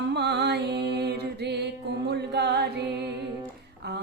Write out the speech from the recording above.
মায়ের রে কোমল গারে।